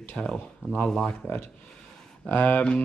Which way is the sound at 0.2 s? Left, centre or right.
Centre.